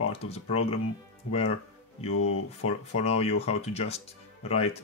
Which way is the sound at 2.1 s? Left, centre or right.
Left.